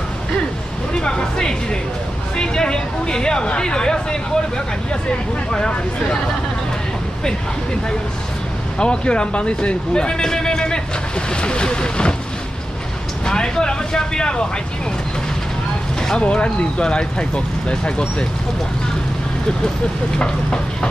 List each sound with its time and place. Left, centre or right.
0.9 s speech: left
8.7 s speech: left
13.2 s vehicle: left
16.0 s speech: left
20.2 s speech: left